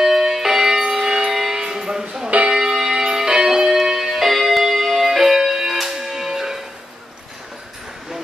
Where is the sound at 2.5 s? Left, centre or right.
Centre.